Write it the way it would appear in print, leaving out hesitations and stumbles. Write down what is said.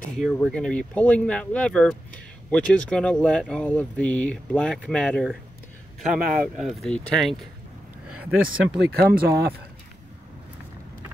Here we're going to be pulling that lever, which is going to let all of the black matter come out of the tank. This simply comes off.